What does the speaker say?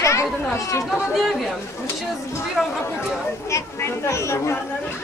Albo 11, już nawet nie wiem, już się zgubiłam w rachubie.